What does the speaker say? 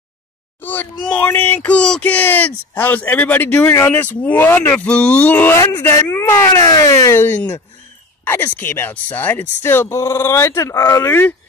Good morning, cool kids! How's everybody doing on this wonderful Wednesday morning? I just came outside. It's still bright and early.